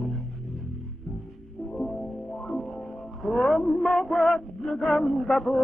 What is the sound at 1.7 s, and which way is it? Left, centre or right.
Music, centre.